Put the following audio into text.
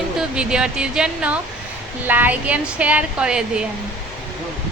কিন্তু ভিডিওটির জন্য like and share করে দিন।